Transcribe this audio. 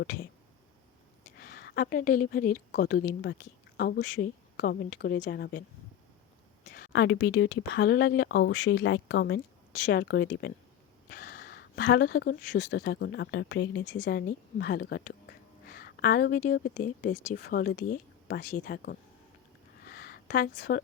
ওঠে। আপনার ডেলিভারির কতদিন বাকি অবশ্যই কমেন্ট করে জানাবেন। আর ভিডিওটি ভালো লাগলে অবশ্যই like, comment, share করে দিবেন। ভালো থাকুন, সুস্থ থাকুন, আপনার প্রেগনেন্সি জার্নি ভালো কাটুক। আরও ভিডিও পেতে পেজটি ফলো দিয়ে পাশেই থাকুন। Thanks for.